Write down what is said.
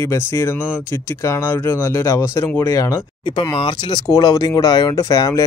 ഈ ബസ്സിൽ ഇരുന്ന് ചുറ്റി കാണാൻ ഒരു നല്ലൊരു അവസരം കൂടിയാണ്. ഇപ്പം മാർച്ചിലെ സ്കൂൾ അവധിയും കൂടെ ആയതുകൊണ്ട് ഫാമിലി.